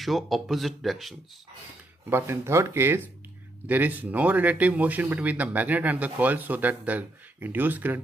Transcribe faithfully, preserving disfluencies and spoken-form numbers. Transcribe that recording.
Show opposite directions. But in third case, there is no relative motion between the magnet and the coil, so that the induced current.